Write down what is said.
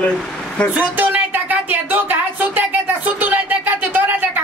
सुतू नहीं त कथी दुख है सुते के त सुतू नहीं त कथी तोरा जका।